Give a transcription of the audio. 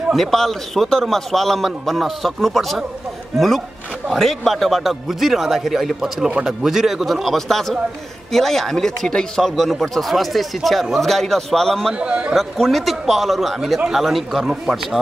नेपाल स्वतः रूपमा स्वावलम्बन बन्न सक्नुपर्छ। मुलुक हरेक बाटोबाट गुज्रिरहँदाखेरि अहिले पछिल्लो पटक गुज्रिरहेको जुन अवस्था छ, यसलाई हामीले छिटै सल्भ गर्नुपर्छ। स्वास्थ्य, शिक्षा, रोजगारी र स्वावलम्बन र कूटनीतिक पहलहरू हामीले थालनी गर्नुपर्छ।